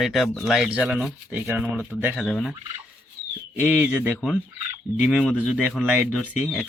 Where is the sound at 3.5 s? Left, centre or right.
Centre.